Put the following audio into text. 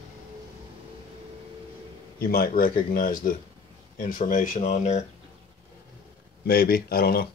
You might recognize the information on there. Maybe, I don't know.